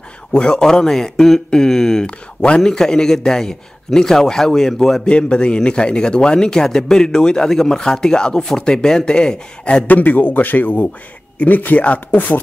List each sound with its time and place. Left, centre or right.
0.3 s a man's voice: centre
5.0 s a man's voice: centre
9.8 s speech: left